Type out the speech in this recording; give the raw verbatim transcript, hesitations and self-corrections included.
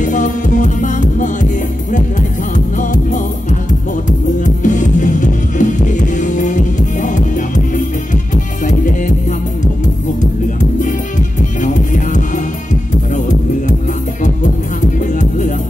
มองตัวบ้างไหมรักใครชอบน้องมองกันหมดเมือง เอวน้องดำใส่แดงทำผมผมเหลือง น้องยา โปรดเมืองหลังก็คนทางเมืองเหลือง